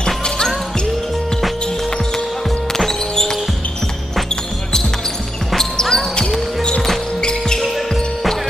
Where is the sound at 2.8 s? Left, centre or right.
Centre.